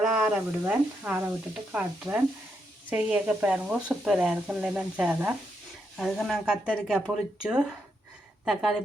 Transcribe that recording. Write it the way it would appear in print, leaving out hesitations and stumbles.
ஆற விடுவேன். ஆற விட்டுட்டு காட்டுறேன். செய்யக்க பாருங்க, சூப்பராக இருக்கும் லெமன் சாதம். அதுக்கு நான் கத்தரிக்காய் பொரிச்சு தக்காளி.